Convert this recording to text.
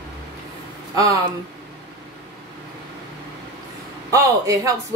Oh, it helps.